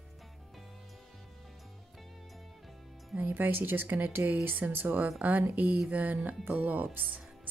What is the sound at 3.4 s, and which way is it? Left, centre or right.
Speech, right.